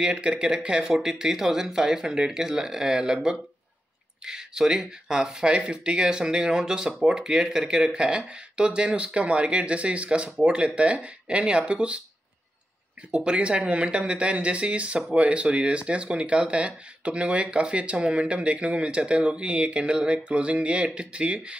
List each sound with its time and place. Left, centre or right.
0.0 s speech: right
13.1 s speech: right